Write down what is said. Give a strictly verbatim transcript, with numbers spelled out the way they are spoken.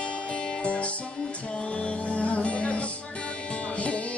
Sometimes.